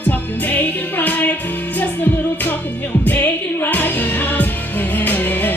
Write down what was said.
Talk and make it right. Just a little talk and he'll make it right. And I'll